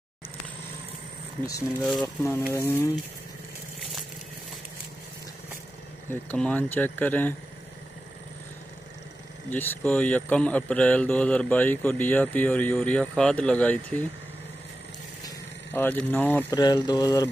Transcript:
बिस्मिल्लाहिर्रहमानिर्रहीम। ये कमान चेक करें, जिसको 1 अप्रैल 2022 को DAP और यूरिया खाद लगाई थी। आज 9 अप्रैल 2022।